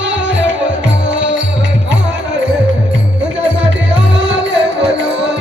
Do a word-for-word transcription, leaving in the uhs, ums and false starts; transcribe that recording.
आले वना. कान्हा रे, तुझ्यासाठी आले वना.